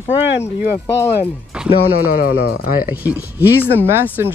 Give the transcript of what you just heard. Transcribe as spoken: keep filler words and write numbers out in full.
Friend, you have fallen. No, no, no, no, no. I he he's the messenger.